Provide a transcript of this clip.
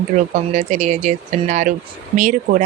రూపంలో తెలియజేస్తున్నారు. మీరు కూడా.